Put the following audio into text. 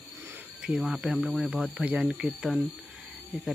फिर वहाँ पे हम लोगों ने बहुत भजन कीर्तन।